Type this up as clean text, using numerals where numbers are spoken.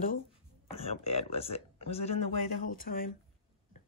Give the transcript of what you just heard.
How bad was it? Was it in the way the whole time?